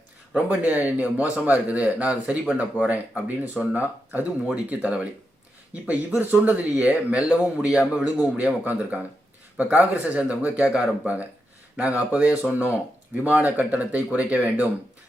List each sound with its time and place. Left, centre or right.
0.3 s a man's voice: right
8.4 s speech: right